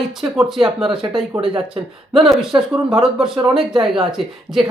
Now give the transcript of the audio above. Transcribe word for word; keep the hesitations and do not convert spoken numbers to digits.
ইচ্ছে করছে আপনারা সেটাই করে যাচ্ছেন। না না, বিশ্বাস করুন, ভারতবর্ষের অনেক জায়গা আছে যেখানে।